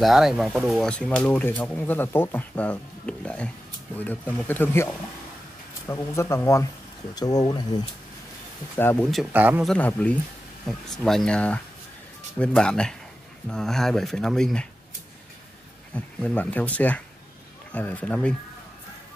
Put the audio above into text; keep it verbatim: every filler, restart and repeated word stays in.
Giá này mà có đồ Shimano thì nó cũng rất là tốt rồi, và đổi lại đổi được một cái thương hiệu nó cũng rất là ngon của châu Âu này thì giá bốn triệu tám nó rất là hợp lý. Vành à, nguyên bản này là hai mươi bảy phẩy năm inch này, nguyên bản theo xe hai mươi bảy phẩy năm inch.